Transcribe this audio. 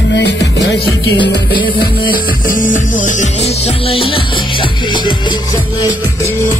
Na Sikkim de thanai, momo de chanai na, chakhwi de chanai.